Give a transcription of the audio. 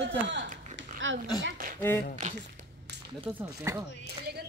Lawv tuaj txog tsev.